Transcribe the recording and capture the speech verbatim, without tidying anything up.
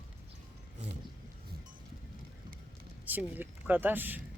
Şimdilik bu kadar.